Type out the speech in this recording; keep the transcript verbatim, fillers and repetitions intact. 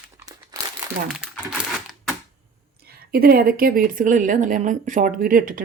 ഇതാണ്. ഇതിൽ ഏതൊക്കെയാണ് ബീഡ്സുകളില്ല എന്നുള്ള നമ്മൾ ഷോർട്ട് വീഡിയോ ഇട്ടിട്ടുണ്ട്.